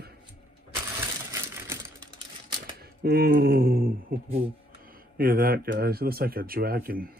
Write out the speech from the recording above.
Ooh, look at that, guys. It looks like a dragon.